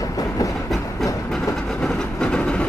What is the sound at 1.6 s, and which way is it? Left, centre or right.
Train, centre.